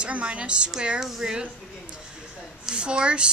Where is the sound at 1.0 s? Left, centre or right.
Centre.